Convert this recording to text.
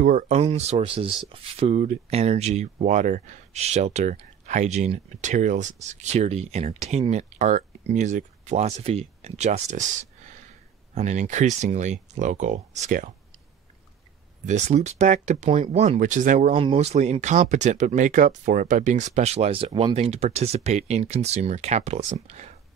Our own sources of food, energy, water, shelter, hygiene, materials, security, entertainment, art, music, philosophy, and justice on an increasingly local scale. This loops back to point one, which is that we're all mostly incompetent but make up for it by being specialized at one thing to participate in consumer capitalism.